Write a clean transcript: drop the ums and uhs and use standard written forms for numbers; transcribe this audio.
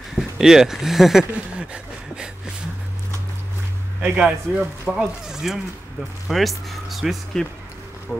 Yeah. Hey guys, we are about to do the first Swiss skip for